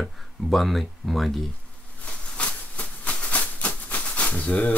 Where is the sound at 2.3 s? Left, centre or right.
Left.